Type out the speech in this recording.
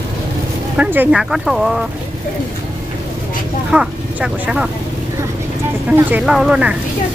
Con chị nhà có thổ. Họ, cha của sao họ. Con chị lâu luôn à.